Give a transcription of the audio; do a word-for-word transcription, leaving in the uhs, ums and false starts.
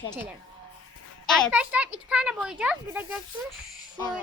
Geçelim. Evet. Arkadaşlar, iki tane boyayacağız. Bir de Göksu'nun şöyle.